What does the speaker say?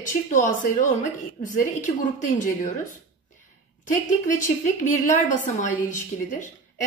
Çift doğal sayılar olmak üzere iki grupta inceliyoruz. Teklik ve çiftlik birler basamağı ile ilişkilidir.